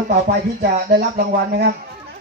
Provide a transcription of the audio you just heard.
ต่อไปที่จะได้รับรางวัลนะครับ